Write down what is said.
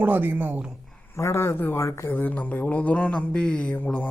கூட அதிகமாக வரும். என்னடா இது வாழ்க்கை, இது நம்ம எவ்வளோ தூரம் நம்பி இவங்கள.